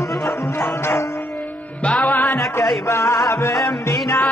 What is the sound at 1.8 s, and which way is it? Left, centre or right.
Music, centre.